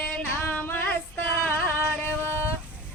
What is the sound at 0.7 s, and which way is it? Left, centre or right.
Female singing, left.